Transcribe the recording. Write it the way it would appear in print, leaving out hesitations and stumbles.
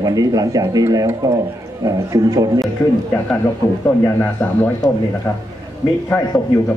วันนี้หลังจากนี้แล้วก็ ชุมชนเนี่ยขึ้นจากการเราปลูกต้นยางนา300ต้นนี่นะครับมิใช่ตกอยู่กับ